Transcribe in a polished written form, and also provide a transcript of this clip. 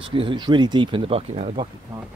It's really deep in the bucket now. The bucket can't.